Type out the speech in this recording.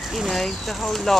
You know, the whole lot.